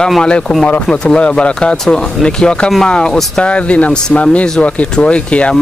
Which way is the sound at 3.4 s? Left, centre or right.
Left.